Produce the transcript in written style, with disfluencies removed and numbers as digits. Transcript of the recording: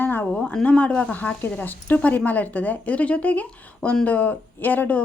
ನಾವು ಅನ್ನ ಮಾಡುವಾಗ ಹಾಕಿದರೆ ಅಷ್ಟು ಪರಿಮಳ ಇರ್ತದೆ. ಇದರ ಜೊತೆಗೆ ಒಂದು 2.